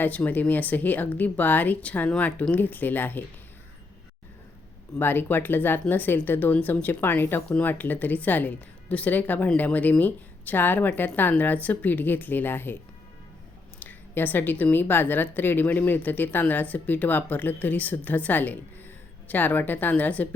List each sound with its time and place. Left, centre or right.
0.0 s a woman's voice: left
4.9 s a woman's voice: left